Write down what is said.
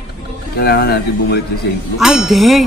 Kailangan natin bumalik sa St. Luke. Ay, di.